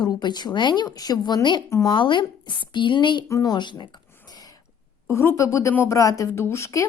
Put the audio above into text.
Групи членів, щоб вони мали спільний множник. Групи будемо брати в дужки.